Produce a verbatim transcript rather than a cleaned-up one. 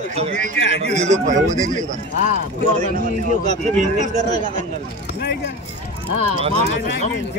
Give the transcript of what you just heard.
हाँ।